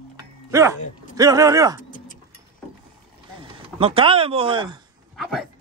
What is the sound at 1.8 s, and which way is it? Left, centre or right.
Tick-tock, left.